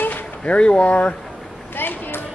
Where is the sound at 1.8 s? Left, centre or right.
Left.